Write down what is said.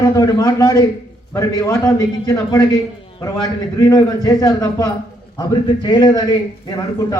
తోటి మాట్లాడి మరి మీ వాటా మీకు ఇచ్చినప్పటికీ మరి వాటిని దుర్వినియోగం చేశారు తప్ప అభివృద్ధి చేయలేదని నేను అనుకుంటా.